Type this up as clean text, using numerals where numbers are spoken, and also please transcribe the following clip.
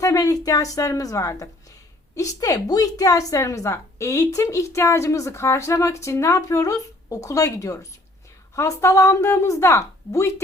Temel ihtiyaçlarımız vardı. İşte bu ihtiyaçlarımıza, eğitim ihtiyacımızı karşılamak için ne yapıyoruz? Okula gidiyoruz. Hastalandığımızda bu